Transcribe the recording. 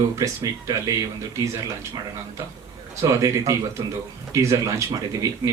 Press meet ಅಲ್ಲಿ ಒಂದು teaser launch ಮಾಡೋಣ ಅಂತ. ಸೊ ಅದೇ ರೀತಿ ಇವತ್ತೊಂದು ಟೀಸರ್ ಲಾಂಚ್ ಮಾಡಿದ್ದೀವಿ. ನೀವು.